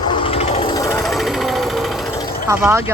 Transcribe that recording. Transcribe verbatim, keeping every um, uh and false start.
ಅವಾಗ.